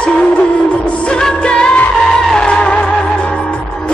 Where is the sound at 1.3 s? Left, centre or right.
Left.